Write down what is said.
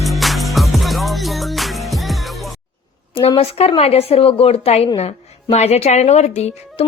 I put on for my city. नमस्कार माझ्या सर्व गोड ताईंना, माझ्या चॅनलवरती.